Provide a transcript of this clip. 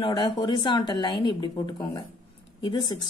Horizontal line இப்படி போட்டுக்கோங்க. இது 6.